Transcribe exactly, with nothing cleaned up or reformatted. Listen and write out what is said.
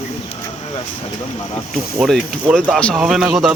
একটু পরে একটু পরে তো আসা হবে না গো দাদা।